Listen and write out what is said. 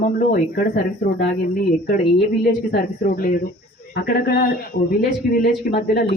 గ్రామంలో ఎక్కడ service road ఆగింది, ఎక్కడ ఏ విలేజ్కి సర్వీస్ రోడ్ లేదు, అక్కడక్కడ విలేజ్కి విలేజ్కి మధ్యలో.